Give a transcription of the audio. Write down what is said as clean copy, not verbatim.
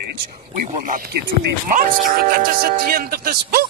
We will not get to the monster that is at the end of this book.